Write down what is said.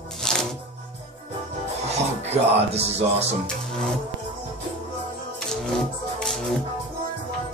Oh god, this is awesome.